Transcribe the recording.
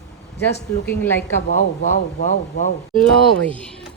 Just looking like a wow, wow, wow, wow. لو بھئی۔